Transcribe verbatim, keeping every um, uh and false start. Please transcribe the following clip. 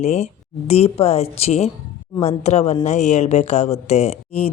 ದೀಪ ಹಚ್ಚಿ ಮಂತ್ರವನ್ನು ಹೇಳ್ಬೇಕಾಗುತ್ತೆ. ಈ.